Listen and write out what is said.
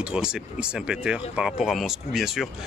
Saint-Péter par rapport à Moscou, bien sûr.